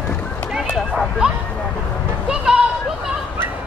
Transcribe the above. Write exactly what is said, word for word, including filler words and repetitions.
Go, go, go!